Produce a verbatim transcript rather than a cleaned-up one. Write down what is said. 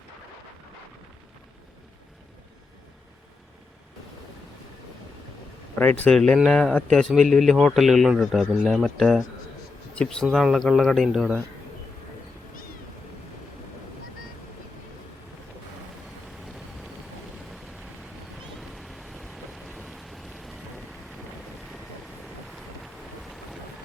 Right സൈഡിൽ തന്നെ അത്യാവശ്യം വലിയ വലിയ ഹോട്ടലുകളുണ്ട് കേട്ടോ. പിന്നെ മറ്റേ ചിപ്സും സാധനങ്ങളൊക്കെ ഉള്ള കടയുണ്ട് അവിടെ.